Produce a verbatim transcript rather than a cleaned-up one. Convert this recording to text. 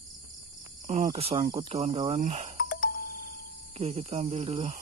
Oh, kesangkut kawan-kawan. Oke, kita ambil dulu.